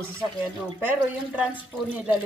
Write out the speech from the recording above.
Sasakyan, no. Pero yung transpo nila.